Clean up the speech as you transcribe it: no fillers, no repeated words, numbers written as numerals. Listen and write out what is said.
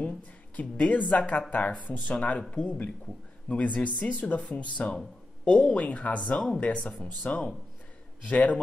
Que desacatar funcionário público no exercício da função ou em razão dessa função gera uma